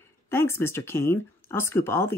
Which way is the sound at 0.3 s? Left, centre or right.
Centre.